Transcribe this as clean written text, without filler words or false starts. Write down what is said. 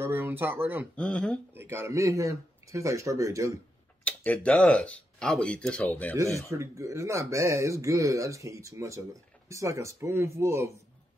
Strawberry on the top right now. Mm-hmm. They got them in here. Tastes like strawberry jelly. It does. I would eat this whole damn thing. This is pretty good. It's not bad. It's good. I just can't eat too much of it. It's like a spoonful of